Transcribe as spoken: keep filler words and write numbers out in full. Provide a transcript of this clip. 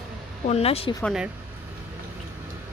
ওড়না শিফনের।